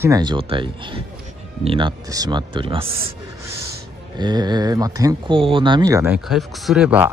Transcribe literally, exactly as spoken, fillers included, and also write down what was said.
きない状態になってしまっております。えー、まあ、天候、波がね、回復すれば。